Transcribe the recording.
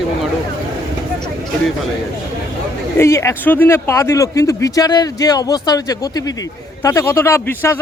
এবং আরও ছড়িয়ে ফেলা যাচ্ছে। এই 100 দিনে পা দিল, কিন্তু বিচারের যে অবস্থা রয়েছে, গতিবিধি, তাতে কতটা বিশ্বাস?